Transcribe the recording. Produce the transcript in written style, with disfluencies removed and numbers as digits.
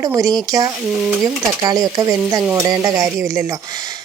മുരിങ്ങയ്ക്കയും തക്കാളിയൊക്കെ വെന്തങ്ങ് ഉടയേണ്ട കാര്യമില്ലല്ലോ.